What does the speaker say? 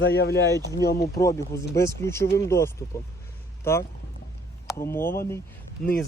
Заявляють в ньому пробігу з безключовим доступом. Так? Хромований низ.